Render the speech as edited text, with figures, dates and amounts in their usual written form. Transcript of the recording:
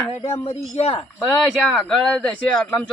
હેડ્યા મરી ગયા. બસ આ આગળ જ હશે આટલામાં.